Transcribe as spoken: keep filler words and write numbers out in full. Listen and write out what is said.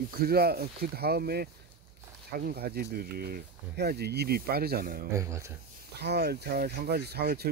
그, 다- 그 다음에 작은 가지들을 해야지 일이 빠르잖아요. 네, 맞아요. 다, 자, 장가지, 자, 제일.